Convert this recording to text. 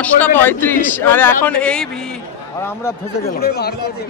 10:35, আর এখন এই ভিড়, আর আমরা ফেসে গেলাম।